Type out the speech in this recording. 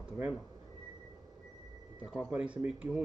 Tá vendo? Ele tá com uma aparência meio que ruim.